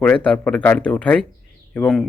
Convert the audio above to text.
করে তারপরে গাড়িতে উঠাই এবং।